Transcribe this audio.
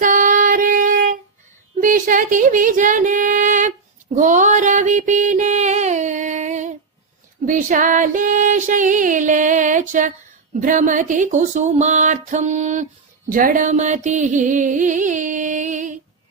विशति विजने घोरविपिने विशाले Shelley च भ्रमति कुसुमार्थं जडमतिः।